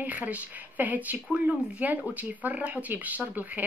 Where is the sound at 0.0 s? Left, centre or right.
Right.